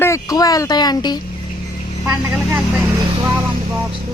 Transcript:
ఎక్కువ వెళ్తాయి ఆంటీ? పండగలకు వెళ్తాయండి ఎక్కువ, 100 బాక్సులు.